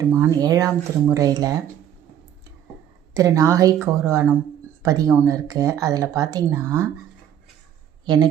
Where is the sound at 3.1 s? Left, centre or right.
Centre.